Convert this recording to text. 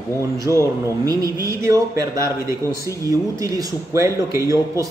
Buongiorno, mini video per darvi dei consigli utili su quello che io ho postato.